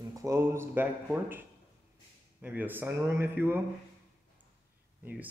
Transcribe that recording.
Enclosed back porch, maybe a sunroom if you will. You can